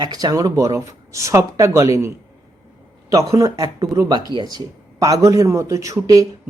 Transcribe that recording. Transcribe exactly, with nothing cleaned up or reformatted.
এক চাঙড় বরফ, সবটা গলেনি, তখনও এক টুকরো বাকি আছে। পাগলের মতো ছুটে।